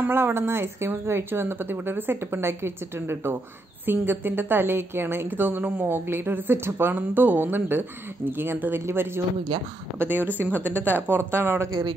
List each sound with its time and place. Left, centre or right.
0.1 s a woman's voice: right
9.9 s a woman's voice: right